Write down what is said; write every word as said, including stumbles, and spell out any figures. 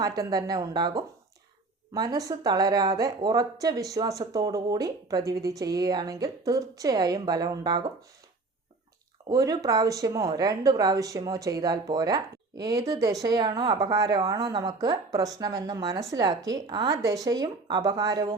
മാറ്റം തന്നെ ഉണ്ടാകും. മനസ്സ് തളരാതെ ഉറച്ച വിശ്വാസത്തോടുകൂടി പ്രതിവിധി ചെയ്യുകയാണെങ്കിൽ തീർച്ചയായും ഫലമുണ്ടാകും. ഒരു പ്രാവശ്യമോ രണ്ട് പ്രാവശ്യമോ ചെയ്താൽ പോരാ. ഏത് ദശയാണോ അപഹാരമാണോ നമുക്ക് പ്രശ്നമെന്ന് മനസ്സിലാക്കി ആ ദശയും അപഹാരവും.